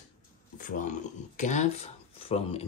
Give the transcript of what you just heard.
From Gav from